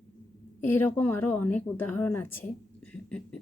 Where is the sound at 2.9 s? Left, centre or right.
Centre.